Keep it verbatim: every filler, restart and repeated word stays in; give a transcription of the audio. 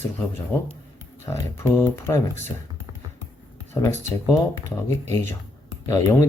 로 구해보자고. 자, f prime x 삼 엑스 제곱 더하기 a죠. 야, 영이.